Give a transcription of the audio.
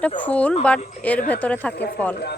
এটা ফুল, বাট এর ভেতরে থাকে ফল।